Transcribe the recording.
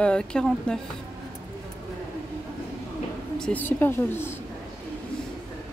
49. C'est super joli.